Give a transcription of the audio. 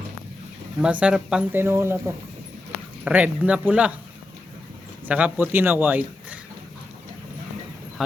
Masarap pang tinola to. Red na pula. Saka puti na white.